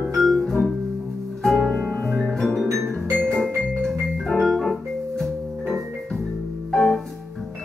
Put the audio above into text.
(no speech)